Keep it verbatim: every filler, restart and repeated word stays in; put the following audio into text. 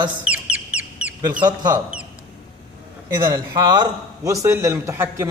بالخط هذا. إذا الحار وصل للمتحكم.